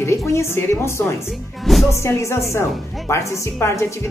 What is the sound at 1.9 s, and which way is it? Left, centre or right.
Speech, left.